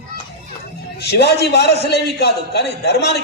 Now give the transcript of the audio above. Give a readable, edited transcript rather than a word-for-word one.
శివాజీ వారసులేవి కాదు, కానీ ధర్మానికి.